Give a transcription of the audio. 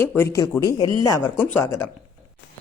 ഒരിക്കൽ കൂടി എല്ലാവർക്കും സ്വാഗതം.